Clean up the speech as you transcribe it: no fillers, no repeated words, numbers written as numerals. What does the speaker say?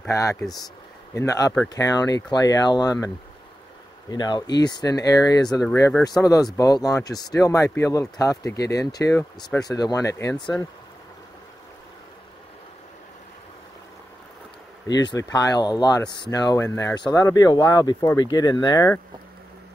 Pack is in the upper county, Cle Elum, and, you know, eastern areas of the river. Some of those boat launches still might be a little tough to get into, especially the one at Ensign. They usually pile a lot of snow in there, so that'll be a while before we get in there.